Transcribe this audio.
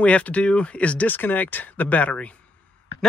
We have to do is disconnect the battery.